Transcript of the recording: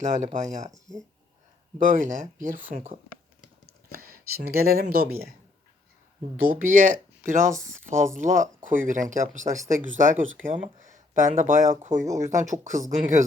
Hali bayağı iyi. Böyle bir Funko. Şimdi gelelim Dobby'ye. Dobby'ye biraz fazla koyu bir renk yapmışlar. Size güzel gözüküyor ama bende bayağı koyu. O yüzden çok kızgın.